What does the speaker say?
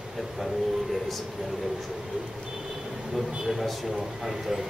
Être parmi les récipiendaires aujourd'hui. Notre relation entre